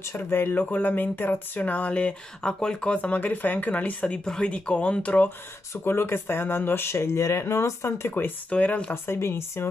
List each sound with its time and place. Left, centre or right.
0.1 s speech: left
5.9 s speech: left
8.5 s speech: centre
8.9 s speech: left